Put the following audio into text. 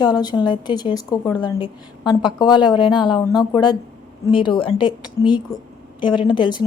ఆలోచనలు అయితే చేసుకోకూడదండి. మన పక్క వాళ్ళు ఎవరైనా అలా ఉన్నా కూడా మీరు అంటే మీకు ఎవరైనా తెలిసిన.